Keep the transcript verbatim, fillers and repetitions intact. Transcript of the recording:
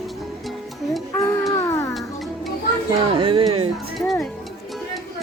Aa. Ha evet. Dur.